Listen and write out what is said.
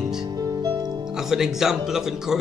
Of an example of encouragement.